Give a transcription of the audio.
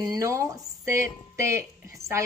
No se te salga.